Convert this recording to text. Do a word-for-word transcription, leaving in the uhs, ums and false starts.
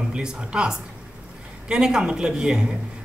Accomplish a task. कहने का मतलब ये है।